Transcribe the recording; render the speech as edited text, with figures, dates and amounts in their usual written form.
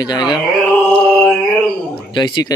जाएगा। तो इसी।